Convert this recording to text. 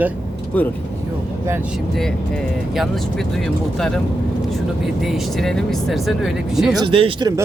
Buyurun. Yok, ben şimdi yanlış bir duyum muhtarım. Şunu bir değiştirelim istersen, öyle bir şey yok. Bilmiyorum, siz değiştirin. Ben